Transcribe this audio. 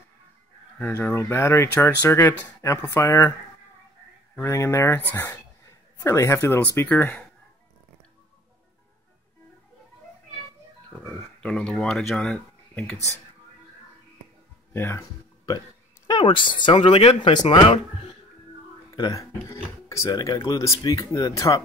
There's our little battery, charge circuit, amplifier, everything in there. It's a fairly hefty little speaker. Don't know the wattage on it. I think it's, yeah, but yeah, it works. Sounds really good, nice and loud. Like I said, I gotta glue the speaker, the top.